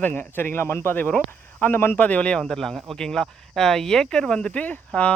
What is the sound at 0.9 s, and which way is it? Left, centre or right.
Speech, left.